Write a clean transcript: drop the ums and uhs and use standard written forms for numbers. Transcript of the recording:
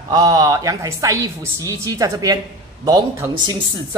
哦，阳台晒衣服、洗衣机在这边，龙腾新市镇。